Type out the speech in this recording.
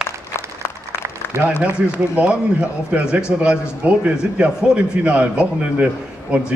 Ja, ein herzliches Guten Morgen auf der 36. Boot. Wir sind ja vor dem finalen Wochenende und Sie